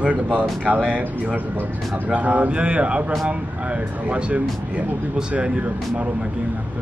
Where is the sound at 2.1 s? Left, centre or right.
Right.